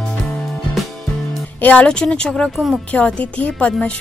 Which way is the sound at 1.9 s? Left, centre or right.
Centre.